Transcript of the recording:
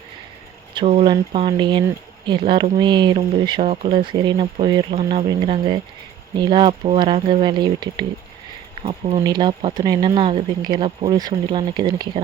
சோழன், பாண்டியன் எல்லாருமே ரொம்ப ஷாக்கில் சரி நான் போயிடலான்னு அப்படிங்கிறாங்க. நிலா அப்போது வராங்க வேலையை விட்டுட்டு. அப்போது நிலா பார்த்தோன்னே என்னென்ன ஆகுது இங்கே, எல்லாம் போலீஸ் வண்டிலாம் நிற்கிதுன்னு கேட்குறாங்க.